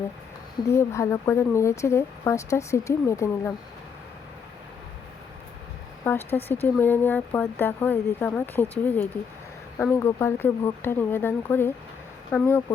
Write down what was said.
দিয়ে ভালো করে নেড়ে চেড়ে 5টা সিটি মেরে নিলাম। 5টা সিটি মেরে নেওয়ার পর দেখো এদিকে আমার খিচুড়ি রেডি। আমি গোপালকে ভোগটা নিবেদন করে আমিও।